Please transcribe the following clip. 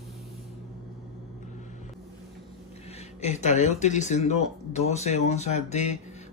Estaré utilizando 12 onzas de